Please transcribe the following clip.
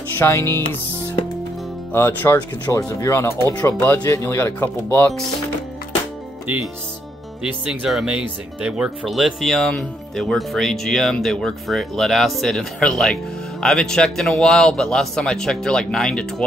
Chinese charge controllers. If you're on an ultra budget and you only got a couple bucks, these things are amazing. They work for lithium, they work for AGM, they work for lead acid, and they're like, I haven't checked in a while, but last time I checked, they're like $9 to